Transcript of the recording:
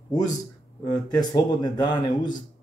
Uz te slobodne dane, uz